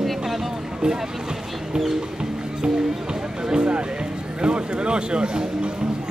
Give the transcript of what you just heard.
Veloce, veloce ora.